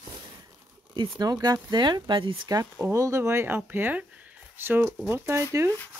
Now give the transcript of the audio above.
It's no gap there, but it's gap all the way up here. So what I do,